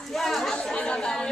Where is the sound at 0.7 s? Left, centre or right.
Centre.